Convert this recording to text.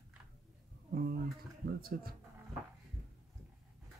Alright, that's it.